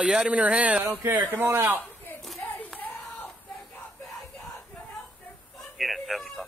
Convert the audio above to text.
You had him in your hand. I don't care. Come on out. Unit 75.